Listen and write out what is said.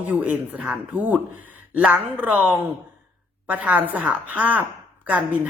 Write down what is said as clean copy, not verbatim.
UN สถานทูต หลังรอง ประธานสหภาพการบิน